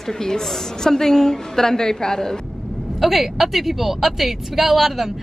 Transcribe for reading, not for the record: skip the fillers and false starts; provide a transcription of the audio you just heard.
Masterpiece. Something that I'm very proud of. Okay, update people, updates. We got a lot of them.